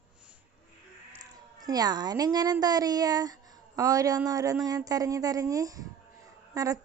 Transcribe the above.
ഞാനിങ്ങനെ എന്താ പറയുക, ഓരോന്നോരോന്നിങ്ങനെ തിരഞ്ഞ് തിരഞ്ഞ് നടക്കും.